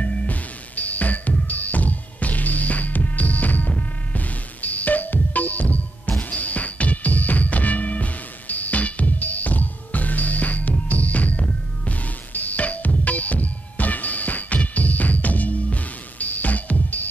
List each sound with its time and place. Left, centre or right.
0.0 s music: left